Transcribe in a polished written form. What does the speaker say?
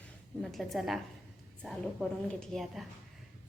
म्हटलं चला चालू करून घेतली आता.